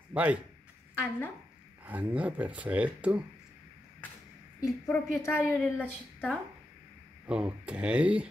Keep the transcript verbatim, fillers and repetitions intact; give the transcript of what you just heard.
Vai. Anna. Anna, perfetto. Il proprietario della città. Ok.